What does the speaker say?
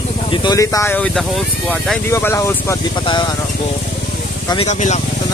Dito ulit tayo with the whole squad. Ay, hindi pa pala whole squad. Di pa tayo ano, buo. Kami-kami lang. Ito na.